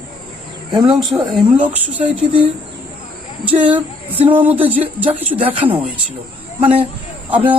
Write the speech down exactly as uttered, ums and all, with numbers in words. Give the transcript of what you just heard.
Hemlock hemlock সোসাইটিতে যে সিনেমার মধ্যে যে যা কিছু দেখানো হয়েছিল, মানে আপনার।